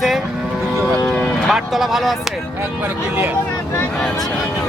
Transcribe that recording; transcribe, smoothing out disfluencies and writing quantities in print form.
বাটতলা ভালো আছে? একবারে ক্লিয়ার। আচ্ছা।